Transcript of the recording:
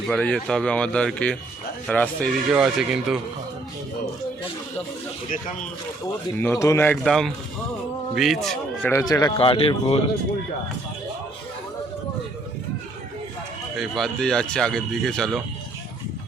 এবারে যেতে হবে আমাদেরকে। রাস্তা এদিকেও আছে, কিন্তু নতুন একদম বিচ। এটা হচ্ছে একটা কাঠের পোল। এই পাশ দিয়ে যাচ্ছে আগের দিকে, চলো।